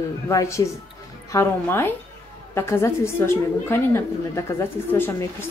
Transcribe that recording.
Вай чиз ҳаромай, доказательствош мегум, кани, например, доказательствоша мепурсам.